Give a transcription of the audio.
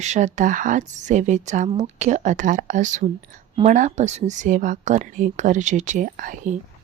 श्रद्धा हाच सेवेचा मुख्य आधार असून मनापासून सेवा करणे गरजेचे आहे.